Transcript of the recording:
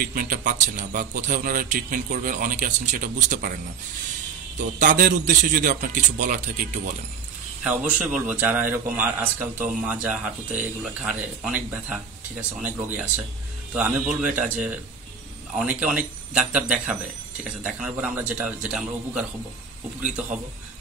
ট্রিটমেন্টটা পাচ্ছে না বা কোথায় ওনারা ট্রিটমেন্ট করবেন, অনেকে আছেন সেটা বুঝতে পারেন না, তো তাদের উদ্দেশ্যে যদি আপনার কিছু বলার থাকে একটু বলেন। হ্যাঁ, অবশ্যই বলবো, যারা এরকম আর আজকাল তো মাজা হাঁটুতে এগুলো ঘাড়ে অনেক ব্যথা, ঠিক আছে, অনেক রোগী আছে। তো আমি বলবো এটা যে অনেকে অনেক ডাক্তার দেখাবে, ঠিক আছে, দেখানোর পর আমরা যেটা যেটা আমরা উপকার হব, উপকৃত হব।